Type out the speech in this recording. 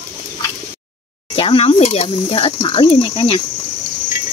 Chảo nóng bây giờ mình cho ít mỡ vô nha cả nhà.